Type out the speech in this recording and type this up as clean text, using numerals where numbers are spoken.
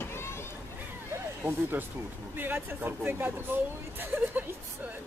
კომპიუტერს თუ უთმობ? ვიღაცას ერთზე გადმოუვიდა და იცვე.